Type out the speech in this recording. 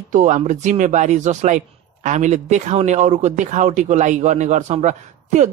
हाम्रो जिम्मेवारी जसलाई हामीले देखाउने, अरूको देखावटीको लागि गर्ने गर्छौँ र त्यो।